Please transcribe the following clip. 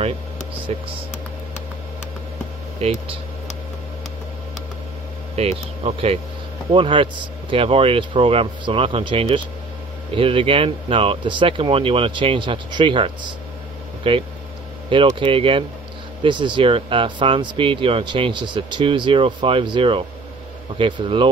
Right, 6, 8, 8. Okay, 1 hertz. Okay, I've already this program, so I'm not going to change it. You hit it again. Now the second one, you want to change that to 3 hertz. Okay, hit OK again. This is your fan speed. You want to change this to 2050. Okay, for the low.